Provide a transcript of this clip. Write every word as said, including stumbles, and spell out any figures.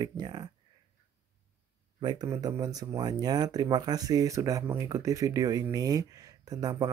Baik teman-teman semuanya, terima kasih sudah mengikuti video ini tentang